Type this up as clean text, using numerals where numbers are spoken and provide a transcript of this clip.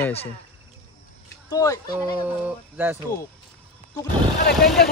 আছে। তো যাই আছো।